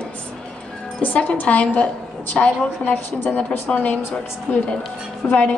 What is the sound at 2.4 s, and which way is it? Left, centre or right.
Speech, left.